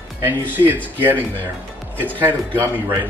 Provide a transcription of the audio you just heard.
And you see it's getting there. It's kind of gummy right